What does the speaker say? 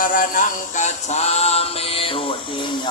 Saraṇaṃ gacchāmi. Dutiyampi